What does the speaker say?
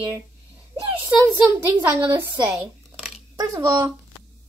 There's some things I'm gonna say. First of all,